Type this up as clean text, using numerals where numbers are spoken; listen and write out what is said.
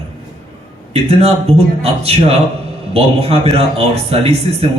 इतना बहुत अच्छा मुहावरा और सलीसे से।